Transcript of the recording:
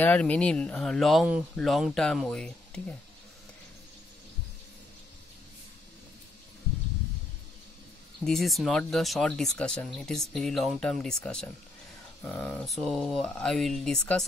There are many long, long term way. ठीक है, this is not the short discussion, it is very long term discussion. So I will discuss.